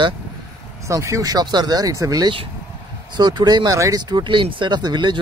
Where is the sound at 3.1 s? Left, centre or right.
Right.